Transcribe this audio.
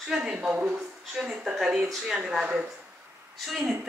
شو يعني الموروث؟ شو يعني التقاليد؟ شو يعني العادات؟ شو يعني؟